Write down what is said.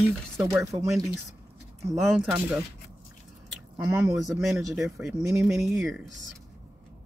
Used to work for Wendy's a long time ago. My mama was a manager there for many, many years.